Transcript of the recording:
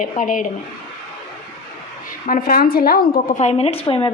పడేయడమే. మన ఫ్రాన్స్ ఇలా ఇంకొక 5 మినిట్స్ పొయ్యి మీద.